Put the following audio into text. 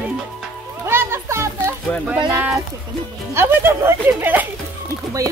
Buenas tardes. Buenas. Buenas. Ah, buenas noches, ¿verdad?